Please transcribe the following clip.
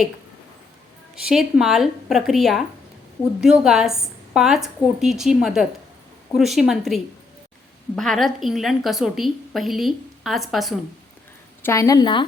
शेतमाल प्रक्रिया उद्योगास 5 कोटींची मदत, कृषिमंत्री. भारत-इंग्लंड कसोटी पहिली आजपासून. चॅनलला.